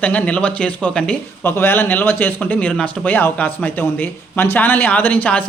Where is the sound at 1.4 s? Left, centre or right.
Left.